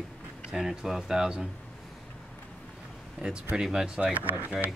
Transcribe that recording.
10 or 12,000. It's pretty much like what Drake